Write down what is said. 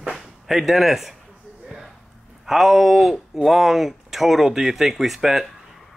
Hey Dennis, how long total do you think we spent